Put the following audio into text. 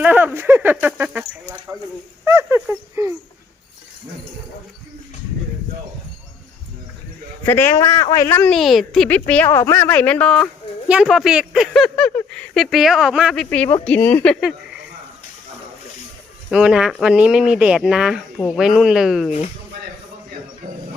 เริ่ม แสดงว่าอ้อยลำนี่ที่พี่เปียออกมาไว้แม่นบ่เฮียนพ่อพริก พี่เปียออกมาพี่ปีบ่กิน นู่นนะวันนี้ไม่มีแดดนะผูกไว้นู่นเลย